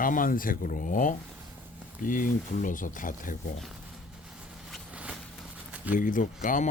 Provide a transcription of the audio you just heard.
까만색으로 삥 둘러서 다 대고, 여기도 까만.